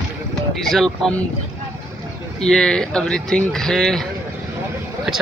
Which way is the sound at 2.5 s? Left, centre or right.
Centre.